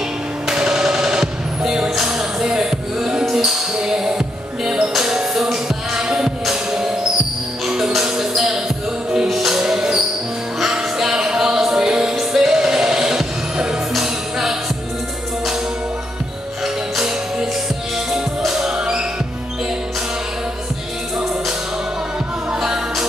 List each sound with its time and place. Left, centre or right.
0.5 s music: centre
16.6 s music: centre
18.8 s music: centre
22.5 s music: centre